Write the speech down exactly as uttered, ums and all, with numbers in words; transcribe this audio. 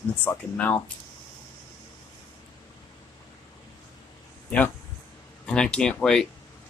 In the fucking mouth. Yep. And I can't wait.